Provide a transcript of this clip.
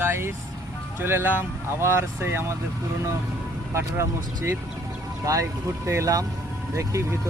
Guys, চলে এলাম আবার সেই আমাদের পুরনো কাটরা মসজিদ, তাই ঘুরতে এলাম, দেখি ভিতর।